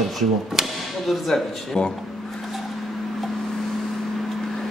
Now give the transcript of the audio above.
Wystarczyło. Odrdzewić, nie?